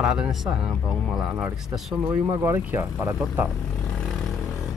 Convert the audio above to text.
Parada nessa rampa, uma lá na hora que estacionou e uma agora aqui, ó, parada total.